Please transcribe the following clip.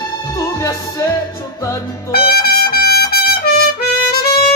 Tú me has hecho tanto.